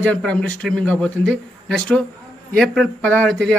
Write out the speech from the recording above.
ప్రైమ్లో streaming అవబోతుంది. Next April 16వ తేదీ.